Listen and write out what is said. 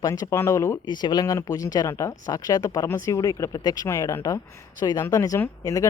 పంచపాండవులు ఈ శివలింగాన్ని పూజించారంట. సాక్షాత్ పరమశివుడు ఇక్కడ ప్రత్యక్షమయ్యాడంట. సో ఇదంతా నిజం. ఎందుకంటే.